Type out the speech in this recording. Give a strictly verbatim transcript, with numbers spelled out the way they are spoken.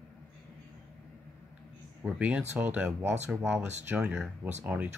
We're being told that Walter Wallace Junior was only